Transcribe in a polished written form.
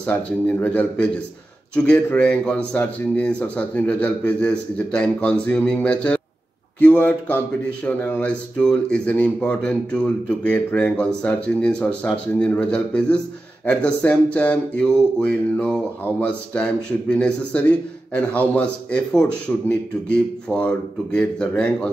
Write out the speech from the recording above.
Search engine result pages. To get rank on search engines or search engine result pages is a time-consuming matter. Keyword competition analysis tool is an important tool to get rank on search engines or search engine result pages. At the same time, you will know how much time should be necessary and how much effort should need to give for to get the rank on